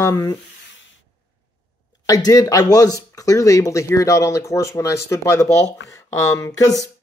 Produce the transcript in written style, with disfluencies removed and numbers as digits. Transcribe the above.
I was clearly able to hear it out on the course when I stood by the ball, because